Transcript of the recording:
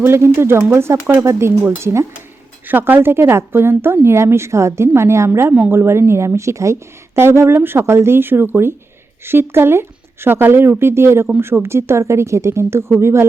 বলে কিন্তু জঙ্গল সাফ করবার দিন বলছি না, সকাল থেকে রাত পর্যন্ত নিরামিষ খাওয়ার দিন, মানে আমরা মঙ্গলবারে নিরামিষই খাই। তাই ভাবলাম সকাল দিয়েই শুরু করি। শীতকালে সকালে রুটি দিয়ে এরকম সবজির তরকারি খেতে কিন্তু খুবই ভালো।